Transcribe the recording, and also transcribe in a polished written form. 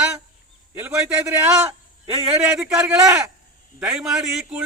ಎಲ್ಗೋಯ್ತಾ ಇದ್ರಿ? ಏ ಏಡಿ ಅಧಿಕಾರಿಗಳೇ, ದಯಮಾಡಿ ಈ ಕೂಡಲೇ.